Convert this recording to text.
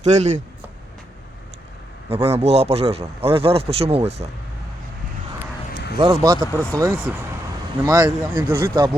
Стелі, напевно, була пожежа. Але зараз про що мовиться? Зараз багато переселенців немає їм де жити або.